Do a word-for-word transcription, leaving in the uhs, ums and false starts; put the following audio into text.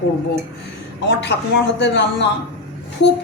করব। আমার ঠাকুমার হাতের রান্না খুব।